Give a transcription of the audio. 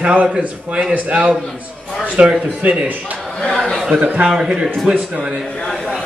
Metallica's finest albums, start to finish, with a power hitter twist on it.